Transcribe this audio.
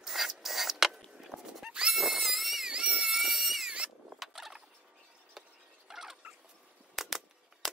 (no speech)